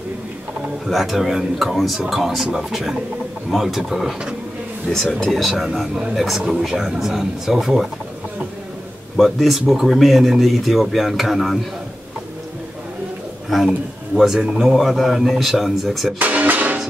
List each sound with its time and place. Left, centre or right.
0.8 s speech: centre
9.2 s speech: centre
14.1 s speech: centre
16.2 s music: right